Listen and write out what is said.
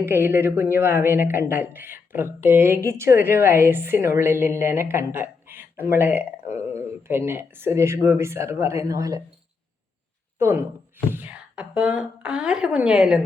കയ്യിലൊരു കുഞ്ഞു വാവേനെ കണ്ടാൽ, പ്രത്യേകിച്ച് ഒരു വയസ്സിനുള്ളിലുള്ളതിനെ കണ്ടാൽ, നമ്മളെ പിന്നെ സുരേഷ് ഗോപി സാറ് പറയുന്ന പോലെ തോന്നും. അപ്പോൾ ആരെ കുഞ്ഞായാലും.